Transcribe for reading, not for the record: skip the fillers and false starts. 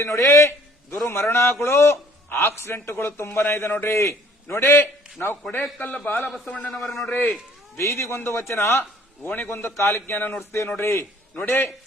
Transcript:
ನೋಡಿ, ದುರ್ಮರಣಗಳು, ಆಕ್ಸಿಡೆಂಟ್ಗಳು ತುಂಬಾನೇ ಇದೆ ನೋಡ್ರಿ. ನೋಡಿ, ನಾವು ಕೊಡೇಕಲ್ಲ ಬಾಲಬಸವಣ್ಣನವರು ನೋಡ್ರಿ, ಬೀದಿಗೊಂದು ವಚನ, ಓಣಿಗೊಂದು ಕಾಲಜ್ಞಾನ ನೋಡ್ತೀವಿ ನೋಡ್ರಿ. ನೋಡಿ.